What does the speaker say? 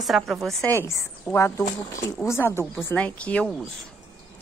Mostrar pra vocês o adubo os adubos, né, que eu uso.